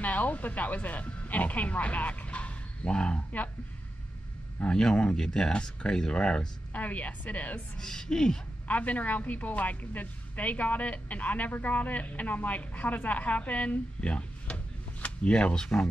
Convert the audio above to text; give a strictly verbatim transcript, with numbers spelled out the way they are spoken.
Smell, but that was it. And it came right back. Wow. Yep. Oh, you don't want to get that. That's a crazy virus. Oh, yes, it is. Shee. I've been around people like that they got it and I never got it. And I'm like, how does that happen? Yeah. You have a strong